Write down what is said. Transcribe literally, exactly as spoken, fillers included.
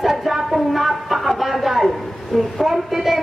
Sadya pong napakabagal, incompetent.